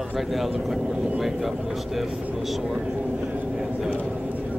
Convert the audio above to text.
Right now, it look like we're a little banged up, a little stiff, a little sore, and.